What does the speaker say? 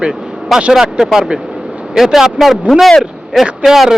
পাশে রাখতে পারবে। এতে আপনার বোনের এখতিয়ার।